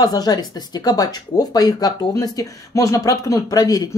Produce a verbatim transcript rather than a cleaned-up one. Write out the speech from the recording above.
Зажаристости кабачков, по их готовности. Можно проткнуть, проверить.